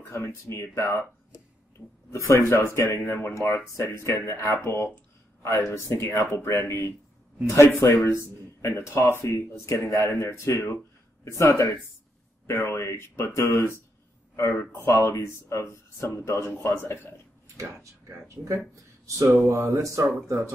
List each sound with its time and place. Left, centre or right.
0.1 s speech: left
16.1 s speech: left
18.3 s speech: right
19.8 s speech: right